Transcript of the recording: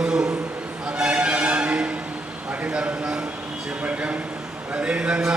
ఆ కార్యక్రమాన్ని పార్టీ తరఫున చేపట్టాం. అదేవిధంగా.